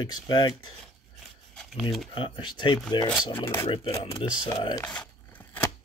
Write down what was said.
Expect. There's tape there, so I'm going to rip it on this side.